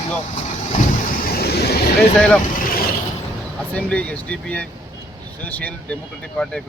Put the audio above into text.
Srisailam assembly SDPI social democratic party.